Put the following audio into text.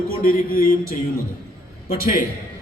കൊണ്ടിരിക്കുകയും ചെയ്യുന്നത്. പക്ഷേ